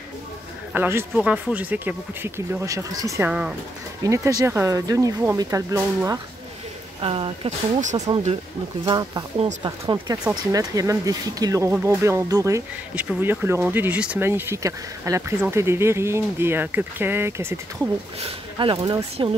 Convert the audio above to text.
Alors juste pour info, je sais qu'il y a beaucoup de filles qui le recherchent aussi, c'est une étagère de niveau en métal blanc ou noir à 4,62 €, donc 20 par 11 par 34 cm. Il y a même des filles qui l'ont rebombé en doré et je peux vous dire que le rendu il est juste magnifique. Elle a présenté des verrines, des cupcakes, c'était trop beau. Alors on a aussi en